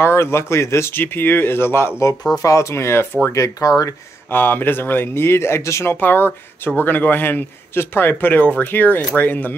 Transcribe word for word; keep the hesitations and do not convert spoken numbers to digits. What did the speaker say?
Luckily, this G P U is a lot low profile. It's only a four gig card. Um, it doesn't really need additional power, so we're gonna go ahead and just probably put it over here, right in the